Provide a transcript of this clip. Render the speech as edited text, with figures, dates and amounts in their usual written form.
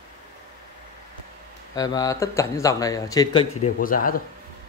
Mà tất cả những dòng này ở trên kênh thì đều có giá rồi.